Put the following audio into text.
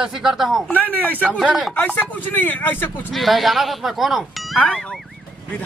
ऐसी करता हूँ। नहीं, नहीं, ऐसे कुछ नहीं, ऐसे कुछ नहीं है, ऐसे कुछ नहीं है। तैं जानत हस मैं कौन हूँ? हाँ?